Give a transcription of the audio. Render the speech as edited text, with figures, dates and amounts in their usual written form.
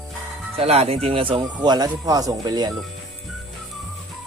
ฉลาดจริงๆเลยสมควรแล้วที่พ่อส่งไปเรียนลูก